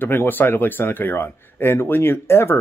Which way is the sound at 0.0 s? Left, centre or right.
Left.